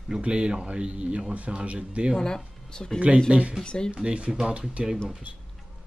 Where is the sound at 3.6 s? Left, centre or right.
Left.